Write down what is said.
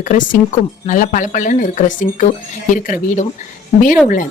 இருக்கிற சிங்க்கும் நல்லா பளபளன்னு இருக்கிற சிங்க்கும் இருக்கிற வீடும், பீரோவில்.